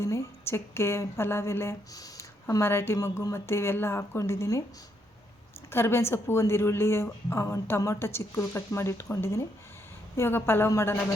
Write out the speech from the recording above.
ಚಕ್ಕೆ, ಪಲಾವ್ ಎಲೆ, ಮರಾಠಿ ಮೊಗ್ಗು ಮತ್ತು ಇವೆಲ್ಲ ಹಾಕ್ಕೊಂಡಿದ್ದೀನಿ. ಕರ್ಬೇವಿನ ಸೊಪ್ಪು, ಒಂದು ಈರುಳ್ಳಿ, ಒಂದು ಟೊಮೊಟೊ ಚಿಕ್ಕದು ಕಟ್ ಮಾಡಿ ಇಟ್ಕೊಂಡಿದ್ದೀನಿ. ಇವಾಗ ಪಲಾವ್ ಮಾಡೋಣ.